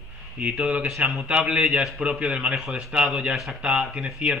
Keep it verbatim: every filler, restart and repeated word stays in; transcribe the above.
Y todo lo que sea mutable ya es propio del manejo de estado, ya es acta, tiene cierta